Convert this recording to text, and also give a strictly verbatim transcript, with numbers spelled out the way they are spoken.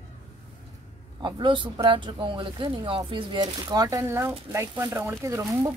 அவ்வளோ சூப்பராக இருக்கும் உங்களுக்கு. நீங்கள் ஆஃபீஸ் வியருக்கு காட்டன்லாம் லைக் பண்ணுறவங்களுக்கு இது ரொம்ப.